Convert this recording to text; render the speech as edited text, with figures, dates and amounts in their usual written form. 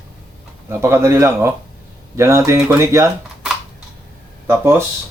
Napakadali lang, oh. Diyan natin i-connect yan. Tapos,